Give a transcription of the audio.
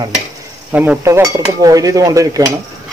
മുട്ട അപ്പുറത്ത് ബോയിൽ ചെയ്ത് കൊണ്ടിരിക്കുകയാണ്.